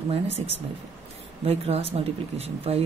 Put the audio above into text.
Minus 6 by 5. By cross multiplication, 5.